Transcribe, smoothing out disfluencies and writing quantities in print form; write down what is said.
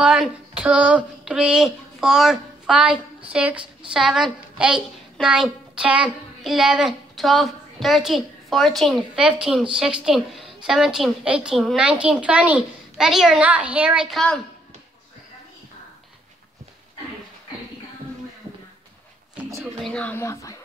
1, 2, 3, 4, 5, 6, 7, 8, 9, 10, 11, 12, 13, 14, 15, 16, 17, 18, 19, 20. Ready or not, here I come. So right now I'm off.